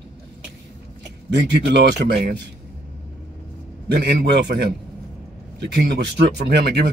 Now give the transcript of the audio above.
Didn't keep the Lord's commands. Didn't end well for him. The kingdom was stripped from him and given